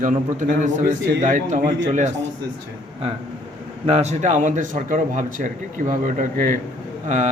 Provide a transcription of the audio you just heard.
জনপ্রতিনিধি হিসেবে সেই দায়িত্ব আমার চলে আসছে। হ্যাঁ, না, সেটা আমাদের সরকারও ভাবছে আর কি, কীভাবে ওটাকে।